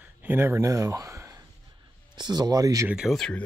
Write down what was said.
You never know. This is a lot easier to go through,